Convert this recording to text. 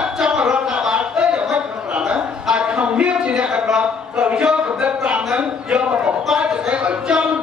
ចង់រដ្ឋាភិបាលធ្វើយ៉ាងម៉េចក្នុង5ហ្នឹងហើយក្នុងនាមជាអ្នកដឹកនាំត្រូវយកគំនិត5ហ្នឹងយកមកបំបែកទៅឲ្យចំ។